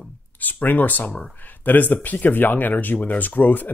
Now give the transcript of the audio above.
Spring or summer. That is the peak of yang energy when there's growth.